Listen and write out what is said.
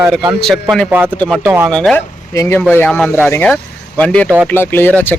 இருக்கான்னு செக் பண்ணி பார்த்துட்டு மட்டும் வாங்குங்க. எங்கேயும் போய் ஏமாந்துடாதீங்க. வண்டியை டோட்டலாக கிளியராக செக்.